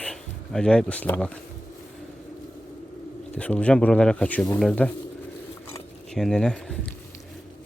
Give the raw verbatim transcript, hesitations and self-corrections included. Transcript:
Acayip ıslah bak. İşte solucan buralara kaçıyor. Buralarda kendine.